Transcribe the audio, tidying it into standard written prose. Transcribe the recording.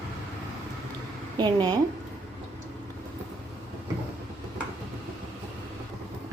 ಎಣ್ಣೆ.